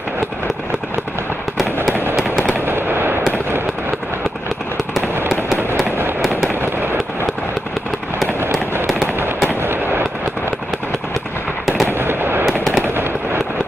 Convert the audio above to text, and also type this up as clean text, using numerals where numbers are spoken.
(no speech)